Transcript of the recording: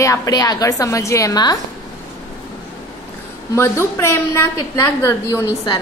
આપણે આગળ સમજીએ એમાં મધુપ્રેમના કેટલાક દર્દીઓની સારવાર.